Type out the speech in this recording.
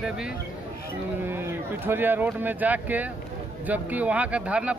देवी Pithoria road में जाके, जबकि वहाँ का धरना।